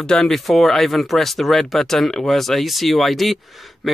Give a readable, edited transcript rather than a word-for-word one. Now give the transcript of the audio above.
Done before I even pressed the red button was a ECU ID.